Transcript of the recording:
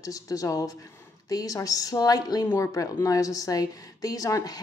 dissolve. These are slightly more brittle. Now, as I say, these aren't